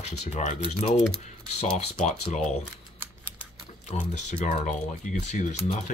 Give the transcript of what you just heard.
Cigar. There's no soft spots at all on this cigar at all. Like you can see, there's